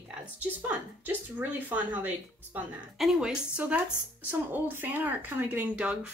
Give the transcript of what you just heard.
Ads. Just fun. Just really fun how they spun that. Anyways, so that's some old fan art kind of getting dug.